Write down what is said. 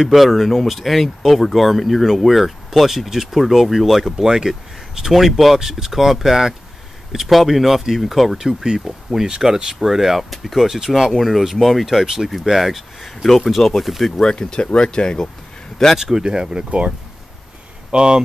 Better than almost any overgarment you're going to wear. Plus, you can just put it over you like a blanket. It's 20 bucks. It's compact. It's probably enough to even cover two people when you've got it spread out, because it's not one of those mummy type sleeping bags. It opens up like a big rectangle. That's good to have in a car.